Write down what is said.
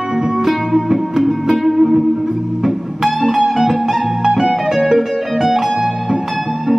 (no speech)